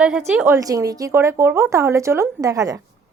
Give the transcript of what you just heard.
এসেছি ওল চিংড়ি কী করে করব, তাহলে চলুন দেখা যাক।